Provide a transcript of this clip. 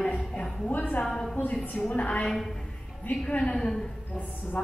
Erholsame Position ein. Wir können das zusammen.